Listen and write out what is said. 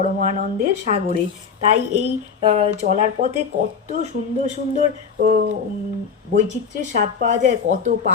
পরমানন্দের সাগরে। তাই এই চলার পথে কত সুন্দর সুন্দর বৈচিত্র্যের স্বাদ পাওয়া যায়, কত।